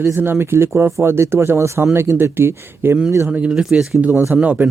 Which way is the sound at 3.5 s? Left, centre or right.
Centre.